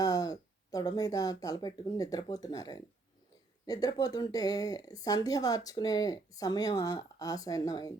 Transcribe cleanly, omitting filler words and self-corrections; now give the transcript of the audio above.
తొడ మీద తలపెట్టుకుని నిద్రపోతున్నారు ఆయన. నిద్రపోతుంటే సంధ్య వార్చుకునే సమయం ఆసన్నమైంది.